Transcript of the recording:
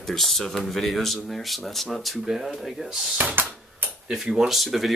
There's 7 videos in there, so that's not too bad, I guess. If you want to see the video